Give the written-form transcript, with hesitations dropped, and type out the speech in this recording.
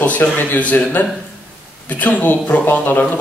Sosyal medya üzerinden bütün bu propagandalarını.